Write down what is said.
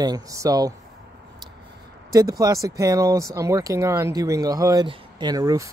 So did the plastic panels. I'm working on doing a hood and a roof.